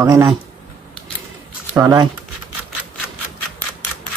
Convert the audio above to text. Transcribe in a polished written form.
Cái này vào đây.